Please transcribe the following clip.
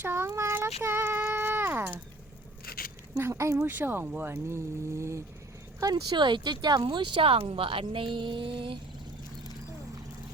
ช้องมาแล้วค่ะ นางไอ้มูช่องบ่อันนี้ คนสวยจะจำมูช่องบ่อันนี้